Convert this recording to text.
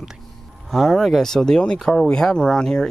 Alright guys, so the only car we have around here